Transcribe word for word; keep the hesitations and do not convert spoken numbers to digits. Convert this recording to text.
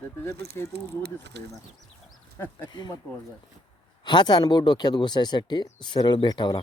त्याच्यापेक्षा इथं उजवं दिसतंय ना, हे महत्वाचं आहे. हाच अनुभव डोक्यात घुसायसाठी सरळ भेटावं लागतं.